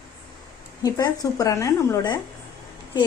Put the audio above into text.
இப்போ சூப்பரான நம்மளோட.